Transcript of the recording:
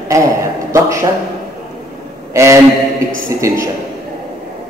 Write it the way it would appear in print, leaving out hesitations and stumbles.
Abduction and extension.